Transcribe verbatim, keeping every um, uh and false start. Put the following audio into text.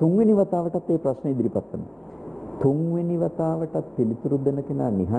තුන්වෙනි වතාවටත් මේ ප්‍රශ්න ඉදිරිපත් කරනවා. තුන්වෙනි වතාවටත් පිළිතුරු දෙන කෙනා නිහඬ.